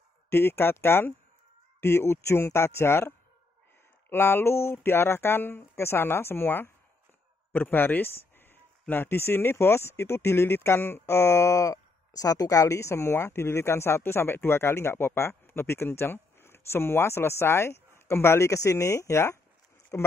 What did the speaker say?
Diikatkan di ujung tajar, lalu diarahkan ke sana semua berbaris. Nah, di sini bos itu dililitkan satu kali semua, dililitkan 1 sampai 2 kali nggak apa-apa, lebih kenceng. Semua selesai, kembali ke sini ya.